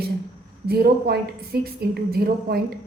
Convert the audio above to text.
0.6 into 0.